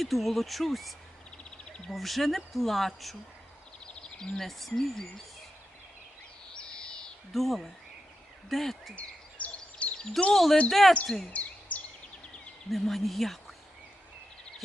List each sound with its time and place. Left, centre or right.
0.0 s speech: centre
3.8 s a sound: centre
4.4 s speech: centre
6.5 s a sound: centre
7.3 s speech: centre
9.0 s a sound: left
10.3 s speech: centre
11.3 s bird vocalization: left
12.7 s speech: centre